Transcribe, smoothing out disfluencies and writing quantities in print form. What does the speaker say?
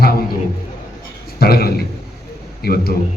ಒಂದು ಸ್ಥಳಗಳಲ್ಲಿ ಇವತ್ತು.